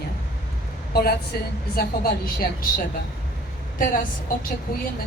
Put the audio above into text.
Polacy zachowali się jak trzeba. Teraz oczekujemy.